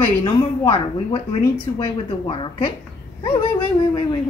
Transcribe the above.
Baby, no more water. We need to wait with the water, okay? Wait, wait, wait, wait, wait, wait.